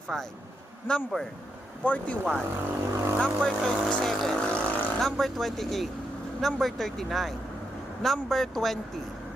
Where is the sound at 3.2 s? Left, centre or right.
Centre.